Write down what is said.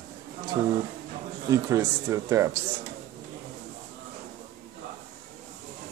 to increase the depth.